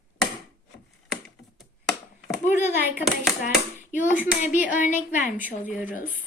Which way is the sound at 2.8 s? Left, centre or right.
Centre.